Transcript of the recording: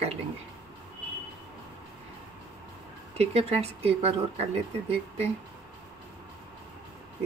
कर लेंगे। ठीक है फ्रेंड्स, एक बार और कर लेते हैं, देखते हैं।